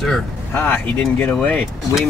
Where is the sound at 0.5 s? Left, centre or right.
Left.